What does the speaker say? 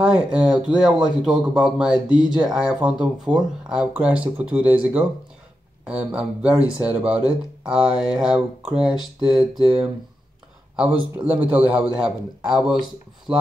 Hi, today I would like to talk about my DJI Phantom 4. I've crashed it for 2 days ago. I'm very sad about it. I have crashed it. Let me tell you how it happened. I was